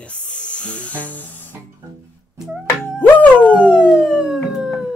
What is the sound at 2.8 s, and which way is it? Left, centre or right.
Music, left.